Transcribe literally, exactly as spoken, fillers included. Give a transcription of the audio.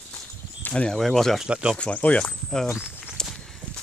Anyhow, where was I after that dogfight? Oh yeah. Um,